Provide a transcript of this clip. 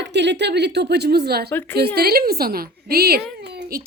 Bak, Teletabili topacımız var. Bakayım. Gösterelim mi sana? Bir,